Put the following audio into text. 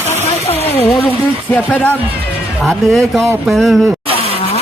โอ้โหลูกนี้เฉียดไปด้าน อันนี้ก็เป็น